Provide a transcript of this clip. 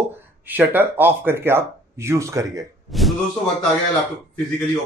Shutter of करके आप use करिए। तो दोस्तों वक्त आ गया लैपटॉप फिजिकली।